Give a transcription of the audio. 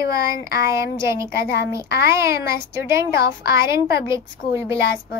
Everyone, I am Jenika Dhami. I am a student of RN Public School, Bilaspur.